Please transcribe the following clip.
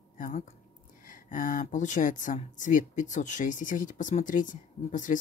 Так. Получается цвет 506, если хотите посмотреть непосредственно.